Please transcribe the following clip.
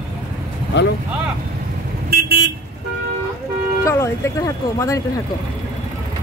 Hello, চলো দেখতে থাকো, মজা নিতে থাকো।